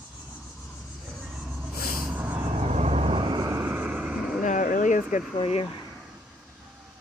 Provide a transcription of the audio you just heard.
No, it really is good for you.